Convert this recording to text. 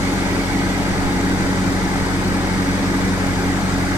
(no speech)